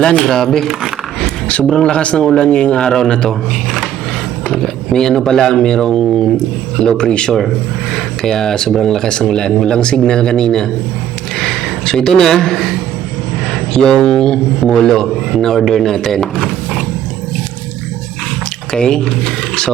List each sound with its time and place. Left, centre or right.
0.2 s speech: centre
1.8 s a man's voice: left
11.3 s a sound: centre
13.7 s speech: centre
18.7 s speech: centre